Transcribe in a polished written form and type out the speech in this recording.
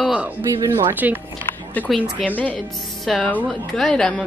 We've been watching The Queen's Gambit. It's so good. I'm